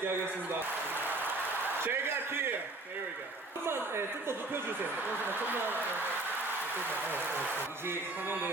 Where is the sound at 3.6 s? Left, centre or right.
Right.